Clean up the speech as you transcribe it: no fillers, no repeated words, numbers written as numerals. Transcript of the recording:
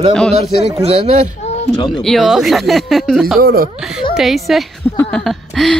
Lan bunlar senin kuzenler. Yok. Teyze oğlu. Teyze.